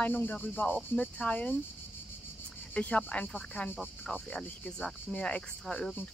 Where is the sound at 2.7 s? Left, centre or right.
Left.